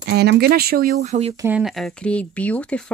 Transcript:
And I'm gonna show you how you can create beautiful